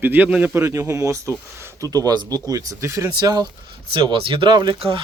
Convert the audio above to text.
Під'єднання переднього мосту. Тут у вас блокується диференціал, це у вас гідравліка.